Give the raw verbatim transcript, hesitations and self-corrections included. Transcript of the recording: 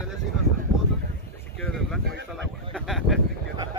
Si quiere de blanco, ahí está el agua.